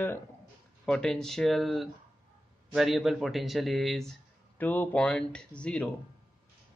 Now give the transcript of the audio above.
Potential, variable potential is 2.0.